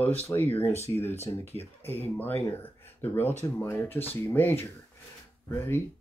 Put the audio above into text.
Closely, you're going to see that it's in the key of A minor, the relative minor to C major. Ready?